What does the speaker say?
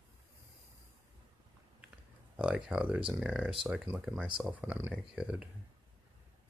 I like how there's a mirror so I can look at myself when I'm naked.